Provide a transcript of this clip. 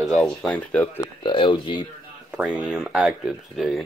Does all the same stuff that the LG Premium Actives do.